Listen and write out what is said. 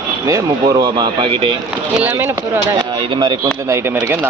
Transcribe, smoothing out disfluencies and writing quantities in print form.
இது 30 ரூபாமா பாக்கெட்டு. எல்லாமே 30 ரூபா தான். இது மாதிரி குந்தன் ஐட்டம் இருக்குது.